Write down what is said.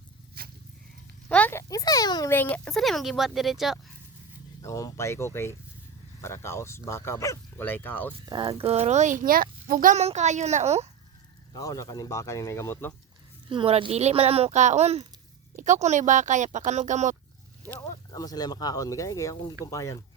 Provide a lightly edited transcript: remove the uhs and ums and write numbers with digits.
Wak, isa imong gibuhat diretso? Nangumpay ko kay para kaos baka ba walay kaon. Agoroy, nya buga man kayo na oh. Kaon na kaning baka ni gamot no. Murag dili man amo kaon. Ikaw kuno'y baka nya pakano gamot. Ya wala naman sila makaon. Migay kay akong gikumpayan.